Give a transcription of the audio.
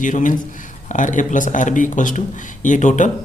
0 means RA plus RB equals to ये total.